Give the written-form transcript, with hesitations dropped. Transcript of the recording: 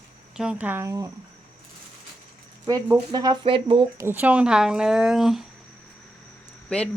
ช่องทาง Facebook นะคะ Facebook อีกช่องทางหนึ่ง Facebook.